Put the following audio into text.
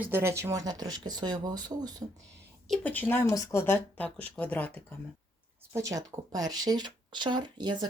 До речі, можна трошки соєвого соусу. І починаємо складати також квадратиками. Спочатку перший шар я